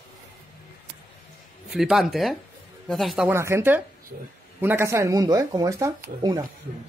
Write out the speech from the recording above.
Flipante, ¿eh? Gracias a esta buena gente. Sí. Una casa en el mundo, ¿eh? Como esta, una.